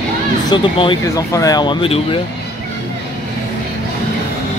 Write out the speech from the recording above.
J'ai surtout pas envie que les enfants derrière moi me doublent.